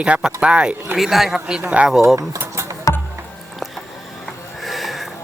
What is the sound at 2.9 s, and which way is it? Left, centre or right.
Music, left.